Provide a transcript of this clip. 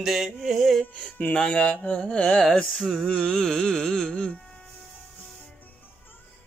で流す。